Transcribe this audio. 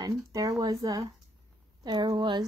There was a.